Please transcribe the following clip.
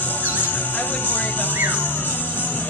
I wouldn't worry about the.